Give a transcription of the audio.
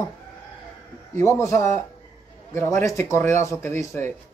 Y vamos a grabar este corridazo que dice: